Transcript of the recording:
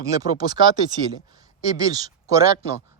Не пропускати цілі і більш коректно.